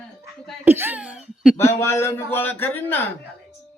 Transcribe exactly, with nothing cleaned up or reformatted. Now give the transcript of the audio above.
तू काय करशील मग? बाय, वाळलं मी गोळा करीन ना.